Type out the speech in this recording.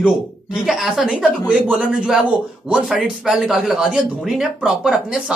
ठीक है, ऐसा नहीं था कि कोई एक बॉलर ने जो है वो one sided spell निकाल के लगा दिया। धोनी ने प्रॉपर अपने